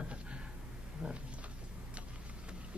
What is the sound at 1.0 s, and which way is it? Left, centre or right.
Speech, centre.